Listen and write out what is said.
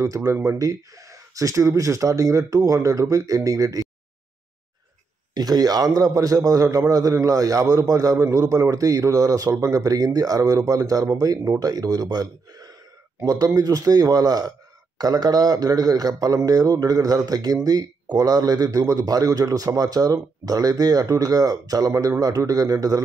999 mandi 60 rupees starting rate, 200 rupees ending rate. ఇక ఈ ఆంధ్ర పరిసర ప్రదేశాల టమాటా అయితే నిన్న 50 రూపాయలు ప్రారంభమై 100 రూపాయలు పడితే ఈరోజు ధర స్వల్పంగా పెరిగింది. 60 రూపాయల నుంచి ప్రారంభమై 120 రూపాయలు. మొత్తం మీద చూస్తే ఇవాళ కలకడ, నిరడిగ, పలమనేరు నిరడిగ ధర తగ్గింది. కోలార్లో అయితే దిగుమతి భారీగా వచ్చేట్టు సమాచారం. ధరలైతే అటు ఇటుగా చాలా మండీలు అటు ఇటుగా నిన్న ధరలు.